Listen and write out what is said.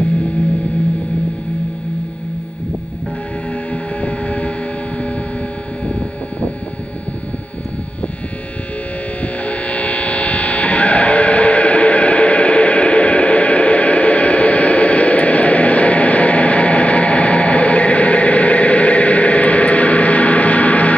(no speech)